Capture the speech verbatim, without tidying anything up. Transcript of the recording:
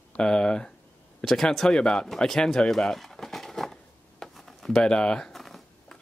Uh, which I can't tell you about. I can tell you about. But, uh,